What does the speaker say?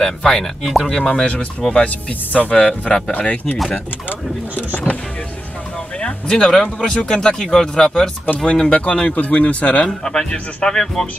Fajne. I drugie mamy, żeby spróbować pizzowe wrapy, ale ja ich nie widzę. Dzień dobry, ja bym poprosił Kentucky Gold Wrapper z podwójnym bekonem i podwójnym serem. A będzie w zestawie, w boksie?